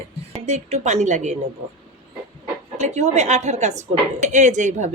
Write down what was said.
দিয়ে একটু পানি লাগিয়ে নেব, তাহলে কি হবে, আঠার কাজ করবে। এই যে এইভাবে।